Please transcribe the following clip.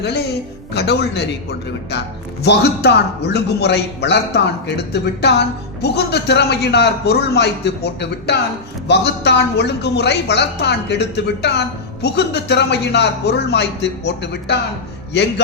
கடவுள் நெறி கொன்று விட்டார். வகுத்தான் ஒழுங்குமுறை வளர்த்தான் கெடுத்து விட்டான், புகுந்த திறமையினார் பொருள் மாய்த்து போட்டு விட்டான். வகுத்தான் ஒழுங்குமுறை வளர்த்தான் கெடுத்து விட்டான், புகுந்த திறமையினார் பொருள் மாய்த்து போட்டு விட்டான். எங்க